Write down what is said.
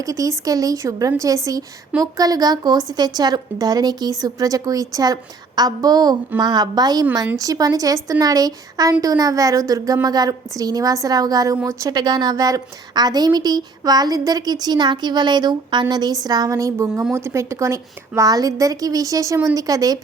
తీసుకెళ్లి శుభ్రం చేసి ముక్కలుగా కోసి తెచ్చారు. ధరణికి సుప్రజకు ఇచ్చారు. అబ్బో, మా అబ్బాయి మంచి పని చేస్తున్నాడే అంటూ నవ్వారు దుర్గమ్మ గారు. శ్రీనివాసరావు గారు ముచ్చటగా నవ్వారు. అదేమిటి వాళ్ళిద్దరికిచ్చి నాకివ్వలేదు అన్నది శ్రావణి బుంగమూతి పెట్టుకొని. వాళ్ళిద్దరికీ విశేషం ఉంది కదే.